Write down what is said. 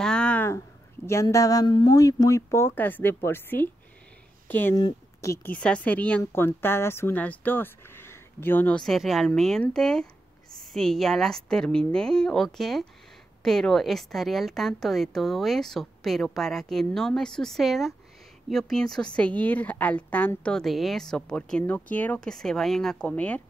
Ya andaban muy, muy pocas de por sí, que quizás serían contadas unas dos. Yo no sé realmente si ya las terminé o qué, pero estaré al tanto de todo eso. Pero para que no me suceda, yo pienso seguir al tanto de eso, porque no quiero que se vayan a comer.